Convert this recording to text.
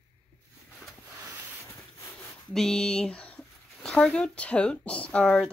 The cargo totes are